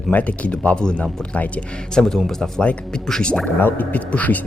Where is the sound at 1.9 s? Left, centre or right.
Centre.